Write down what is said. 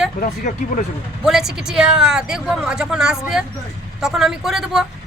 প্রধান শিক্ষক কি বলেছিল? বলেছি কি দেখবো, যখন আসবে তখন আমি করে দেবো।